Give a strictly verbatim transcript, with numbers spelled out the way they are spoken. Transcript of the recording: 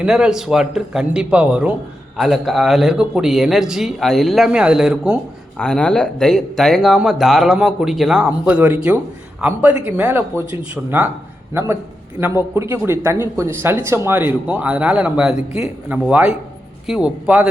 Minerals water கண்டிப்பாக வரும். அதில் க அதில் இருக்கக்கூடிய எனர்ஜி அது எல்லாமே அதில் இருக்கும். அதனால் தய தயங்காமல் தாராளமாக குடிக்கலாம் ஐம்பது வரைக்கும். ஐம்பதுக்கு மேலே போச்சுன்னு சொன்னால் நம்ம நம்ம குடிக்கக்கூடிய தண்ணீர் கொஞ்சம் சலித்த மாதிரி இருக்கும். அதனால் நம்ம அதுக்கு நம்ம வாய்க்கு ஒப்பாத.